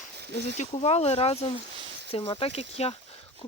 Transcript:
Затюкували разом з цим. А так як я